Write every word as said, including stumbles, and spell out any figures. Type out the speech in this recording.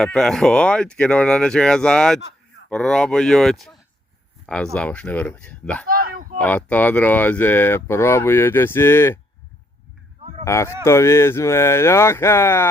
Ой, таки не можна нічого казати. Пробують. А замуж не беруть. Да. Ото, друзі, пробують усі. А хто візьме? Льоха?